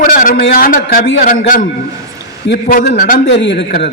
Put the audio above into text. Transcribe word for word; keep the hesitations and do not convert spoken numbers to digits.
ஒரு அருமையான கவியரங்கம் இப்போது நடந்தேறி இருக்கிறது.